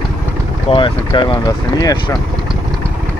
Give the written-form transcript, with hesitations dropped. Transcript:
Pogledaj sam kad gledam da se miješa.